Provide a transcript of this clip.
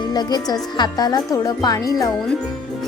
लगेचच हाताला थोडं पाणी लावून.